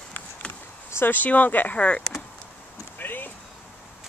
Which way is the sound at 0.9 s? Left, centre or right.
Left.